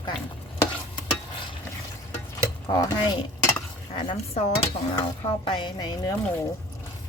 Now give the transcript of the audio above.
กัน ขอให้ น้ำซอสของเราเข้าไปในเนื้อหมู